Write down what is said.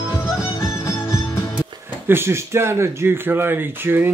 This is standard ukulele tuning.